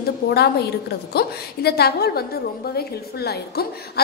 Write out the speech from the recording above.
போடாமல் இருக்கிறதுக்கும் இந்த தகவல் வந்து ரொம்பவே ஹெல்ப்ஃபுல்லாக இருக்கும்.